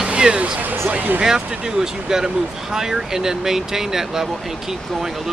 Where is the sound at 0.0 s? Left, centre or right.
Right.